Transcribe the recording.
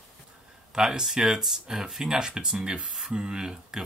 Da ist jetzt Fingerspitzengefühl.